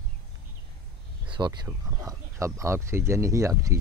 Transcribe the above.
स्वच्छ सब ऑक्सीजन ही ऑक्सीजन।